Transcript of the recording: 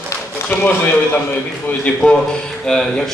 Якщо можна, я віддам відповіді по якщо.